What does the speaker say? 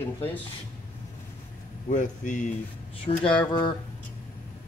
In place with the screwdriver.